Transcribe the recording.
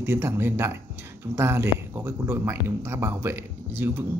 Tiến thẳng lên đại. Chúng ta để có cái quân đội mạnh để chúng ta bảo vệ giữ vững.